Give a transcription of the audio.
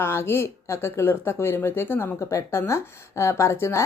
പാകി ഒക്കെ കിളിർത്തൊക്കെ വരുമ്പോഴത്തേക്ക് നമുക്ക് പെട്ടെന്ന് പറിച്ച്.